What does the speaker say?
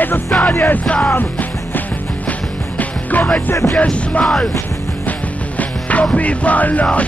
Zostaniesz sam. Głowę sypniesz szmal. Skopi wolność.